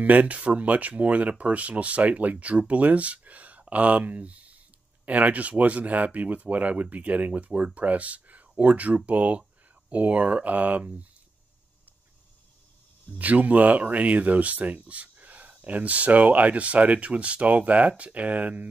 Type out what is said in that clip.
Meant for much more than a personal site like Drupal is. And I just wasn't happy with what I would be getting with WordPress or Drupal or Joomla or any of those things. And so I decided to install that, and